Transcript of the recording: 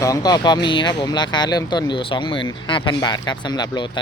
2ก็พอมีครับผมราคาเริ่มต้นอยู่ 25,000 บาทครับสำหรับโรตา